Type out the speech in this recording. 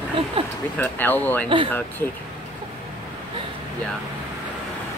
With her elbow and her kick. Yeah.